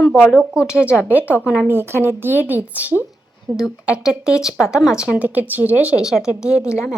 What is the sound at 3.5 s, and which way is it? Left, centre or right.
Speech, centre.